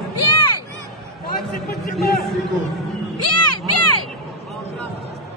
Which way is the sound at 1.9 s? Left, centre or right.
Centre.